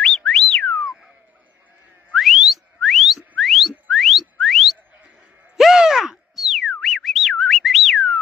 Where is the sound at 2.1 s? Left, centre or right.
Centre.